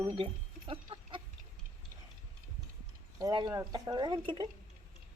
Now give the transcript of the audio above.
उद्या लग्नाला कशाला जायचं तिथे?